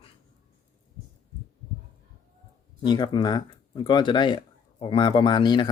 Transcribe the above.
นี่ครับนะ มันก็จะได้ออกมาประมาณนี้นะครับ